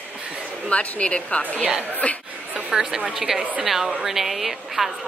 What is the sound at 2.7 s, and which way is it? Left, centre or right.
A woman's voice, centre.